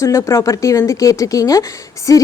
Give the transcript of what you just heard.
உள்ள ப்ராப்பர்ட்டி வந்து கேட்டிருக்கீங்க.